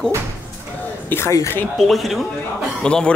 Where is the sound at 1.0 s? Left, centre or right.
Left.